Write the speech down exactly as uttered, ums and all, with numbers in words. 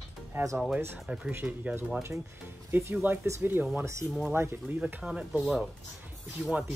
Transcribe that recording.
As always, I appreciate you guys watching. If you like this video and want to see more like it, leave a comment below. If you want the